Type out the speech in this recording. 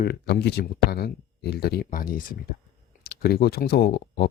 넘기지 못하는 일들이 많이 있습니다. 그리고 청소업.